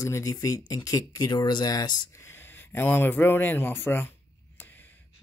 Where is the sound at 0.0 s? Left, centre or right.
Left.